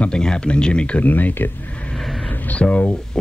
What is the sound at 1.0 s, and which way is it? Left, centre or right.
Speech, left.